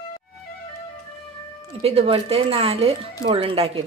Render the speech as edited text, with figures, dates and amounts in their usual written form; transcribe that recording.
അപ്പോൾ ഇതുപോലത്തെ 4 ബോളുണ്ടാക്കി.